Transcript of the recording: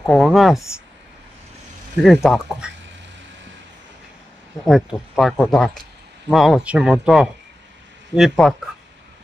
Okolo nas i tako. Eto, tako da malo ćemo to ipak.